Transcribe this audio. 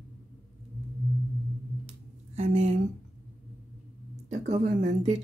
I mean, the government did